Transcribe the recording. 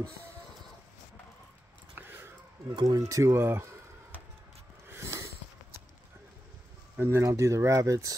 I'm going to, and then I'll do the rabbits.